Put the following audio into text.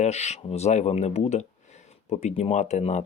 Теж зайвим не буде попіднімати над.